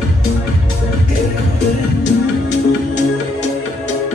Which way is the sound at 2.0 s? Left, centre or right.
Left.